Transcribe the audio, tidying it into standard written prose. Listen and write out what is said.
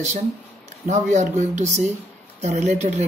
Now we are going to see the related.